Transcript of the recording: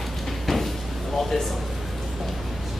About this.